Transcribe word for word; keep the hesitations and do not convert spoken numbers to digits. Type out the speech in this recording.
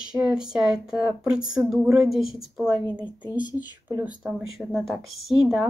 Вся эта процедура десять с половиной тысяч, плюс там еще на такси, да.